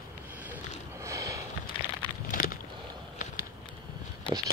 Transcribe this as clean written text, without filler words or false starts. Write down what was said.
Let's